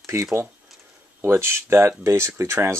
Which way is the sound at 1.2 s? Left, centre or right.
Right.